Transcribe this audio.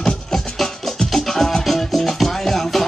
I go fine and.